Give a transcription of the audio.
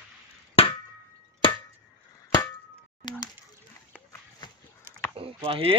Tua hi.